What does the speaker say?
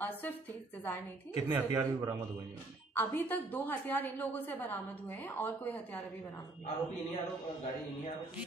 Swift थी, Dzire नहीं थी। कितने हथियार भी बरामद हुए हैं? अभी तक 2 हथियार इन लोगों से बरामद हुए हैं और कोई हथियार अभी बरामद नहीं। आरोपी इन्हीं आरोप गाड़ी इन्हीं आरोपी।